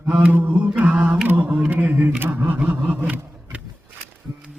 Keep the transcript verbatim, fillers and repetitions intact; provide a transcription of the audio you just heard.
하루가 오래나.